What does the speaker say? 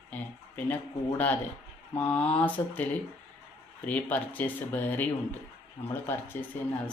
പിന്നെ കൂടാതെ മാസത്തിൽ ഫ്രീ പർച്ചേസ് വേറെയുണ്ട്. നമ്മൾ പർച്ചേസ് ചെയ്യുന്ന.